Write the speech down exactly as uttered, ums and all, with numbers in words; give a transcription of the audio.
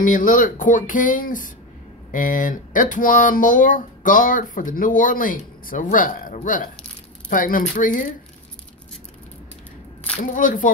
Damian Lillard, Court Kings, and E'Twaun Moore, guard for the New Orleans. All right, all right. Pack number three here. And what we're looking for.